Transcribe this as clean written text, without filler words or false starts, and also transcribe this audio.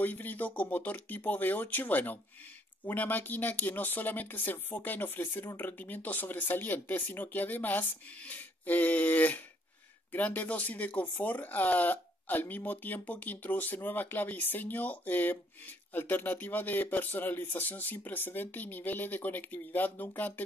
Híbrido con motor tipo V8. Bueno, una máquina que no solamente se enfoca en ofrecer un rendimiento sobresaliente, sino que además grande dosis de confort al mismo tiempo que introduce nueva clave de diseño, alternativa de personalización sin precedente y niveles de conectividad nunca antes.